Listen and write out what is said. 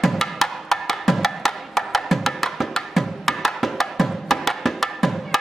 (no speech)